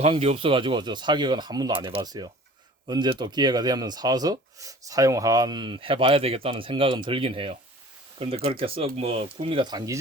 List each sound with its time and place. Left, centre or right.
0.0 s speech: right